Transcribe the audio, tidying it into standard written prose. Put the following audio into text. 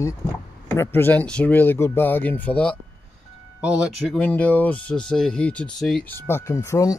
Represents a really good bargain for that. All electric windows, as I say, heated seats back and front.